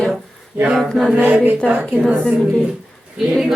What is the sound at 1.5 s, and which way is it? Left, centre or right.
Speech, right.